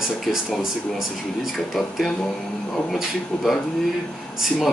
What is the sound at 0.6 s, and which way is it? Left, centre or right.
Speech, centre.